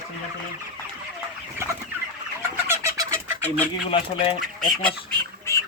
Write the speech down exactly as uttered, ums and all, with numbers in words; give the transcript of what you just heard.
এই মুরগিগুলো আসলে এক মাস।